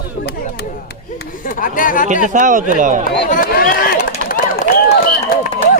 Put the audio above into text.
Kita sawa tu lah.